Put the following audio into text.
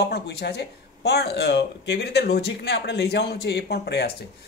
પણ પૂછ્યા છે, પણ કેવી રીતે લોજિકને આપણે લઈ જવાનું છે એ પણ પ્રયાસ છે.